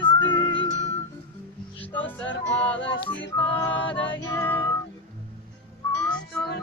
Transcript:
Что сорвалась и падает.